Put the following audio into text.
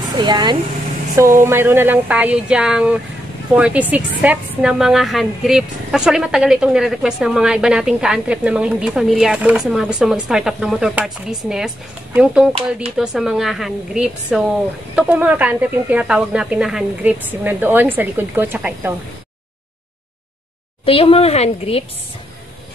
Ayan. So, mayroon na lang tayo dyang 46 sets ng mga hand grips. Actually, matagal itong nire-request ng mga iba nating ka-antrip na mga hindi familiar at doon sa mga gusto mag-start up ng motor parts business, yung tungkol dito sa mga hand grips. So, ito po mga ka-antrip yung tinatawag natin na hand grips, yung nandoon sa likod ko, tsaka ito. Ito yung mga hand grips.